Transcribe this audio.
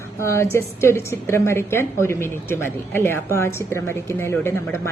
Just ഒരു ചിത്രം വരയ്ക്കാൻ ഒരു മിനിറ്റ് മതി അല്ലേ? അപ്പോൾ ആ ചിത്രം വരയ്ക്കുന്നതിലൂടെ നമ്മുടെ